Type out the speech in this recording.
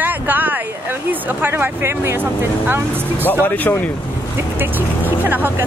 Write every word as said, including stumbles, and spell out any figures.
That guy, he's a part of our family or something. I don't just keep Why, why they showing you? They, they keep, keep trying to hook us.